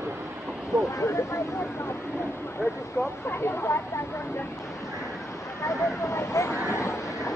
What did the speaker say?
Go. Where to stop?